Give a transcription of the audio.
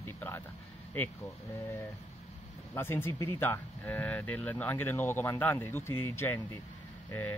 Di Prata. Ecco, la sensibilità anche del nuovo comandante, di tutti i dirigenti.